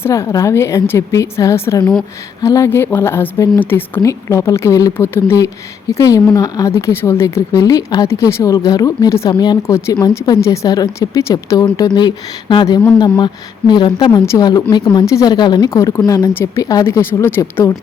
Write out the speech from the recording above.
సహస్ర రావే అని చెప్పి సహస్రను అలాగే వాళ్ళ హస్బెండ్ను తీసుకుని లోపలికి వెళ్ళిపోతుంది. ఇక యమున ఆదికేశవుల దగ్గరికి వెళ్ళి, ఆదికేశవులు గారు మీరు సమయానికి వచ్చి మంచి పని చేశారు అని చెప్పి చెప్తూ ఉంటుంది. నాదేముందమ్మా, మీరంతా మంచివాళ్ళు, మీకు మంచి జరగాలని కోరుకున్నానని చెప్పి ఆదికేశవులు చెప్తూ ఉంటారు.